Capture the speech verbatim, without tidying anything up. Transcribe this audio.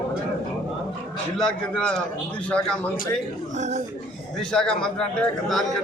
జిల్లాకు చెందిన విద్యుత్ శాఖ మంత్రి, విద్యుత్ శాఖ మంత్రి అంటే దానికి.